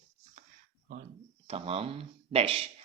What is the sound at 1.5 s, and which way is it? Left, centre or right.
Speech, right.